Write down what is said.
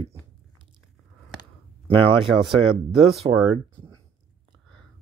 Now, like I said, this word,